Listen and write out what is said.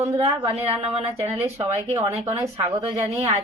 বন্ধুরা, বাণী রান্নাবান্না চ্যানেলে সবাইকে অনেক অনেক স্বাগত জানিয়ে।